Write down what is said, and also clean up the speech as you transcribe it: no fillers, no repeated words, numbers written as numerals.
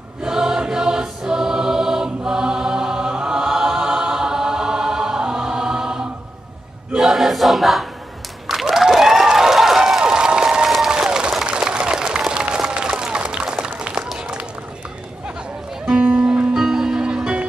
Dodo Somba. Dodo Somba.